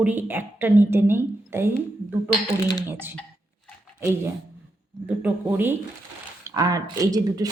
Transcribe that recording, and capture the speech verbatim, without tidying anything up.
কড়ি একটা নিতে নেই, তাই দুটো কড়ি নিয়েছি। এই যে দুটো কড়ি, আর এই যে দুটো।